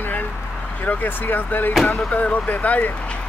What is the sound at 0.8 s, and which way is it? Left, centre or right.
Speech, left.